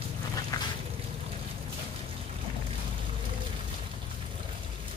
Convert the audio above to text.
(no speech)